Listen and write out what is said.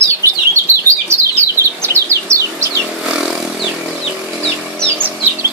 (no speech)